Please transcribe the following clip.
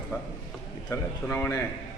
ಈ ಥರ ಚುನಾವಣೆ.